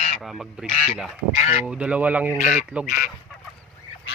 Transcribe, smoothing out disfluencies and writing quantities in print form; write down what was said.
Para mag-breed sila. So dalawa lang yung nangitlog.